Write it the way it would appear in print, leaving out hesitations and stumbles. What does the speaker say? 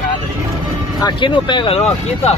Aqui não pega não, aqui tá.